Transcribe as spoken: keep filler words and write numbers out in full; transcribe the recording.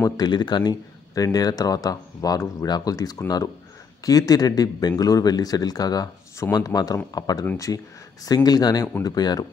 తెలియదు కానీ రెండేళ్ల తర్వాత వారు విడాకులు తీసుకున్నారు. కీర్తి రెడ్డి బెంగళూరు వెళ్ళి సెటిల్ కాగా సుమంత్ మాత్రం అప్పటి నుంచి సింగిల్గానే ఉండిపోయారు.